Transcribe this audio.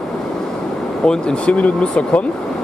Und in 4 Minuten müsste er kommen.